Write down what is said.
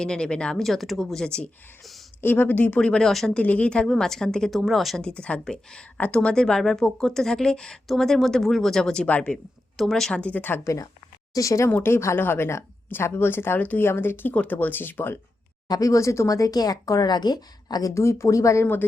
মেনে নেবে না, আমি যতটুকু বুঝেছি। এইভাবে দুই পরিবারে অশান্তি লেগেই থাকবে, মাঝখান থেকে তোমরা অশান্তিতে থাকবে। আর তোমাদের বারবার পোক করতে থাকলে তোমাদের মধ্যে ভুল বোঝাবুঝি বাড়বে, তোমরা শান্তিতে থাকবে না, সেটা মোটেই ভালো হবে না। ঝাঁপি বলছে, তাহলে তুই আমাদের কি করতে বলছিস বল? ঝাঁপি বলছে, তোমাদেরকে এক করার আগে আগে দুই পরিবারের মধ্যে।